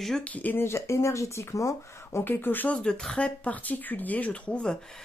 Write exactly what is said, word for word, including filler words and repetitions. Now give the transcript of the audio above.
Jeux qui énergétiquement ont quelque chose de très particulier, je trouve.